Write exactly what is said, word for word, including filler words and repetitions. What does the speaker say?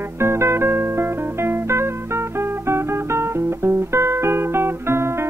(no speech)